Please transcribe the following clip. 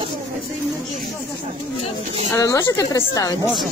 А ви можете представитися? Можу.